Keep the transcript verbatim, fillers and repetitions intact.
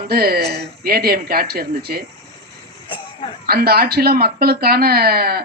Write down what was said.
வந்து ஏடிஎம்கே ஆட்சி இருந்துச்சு. அந்த ஆட்சியில் மக்களுக்கான.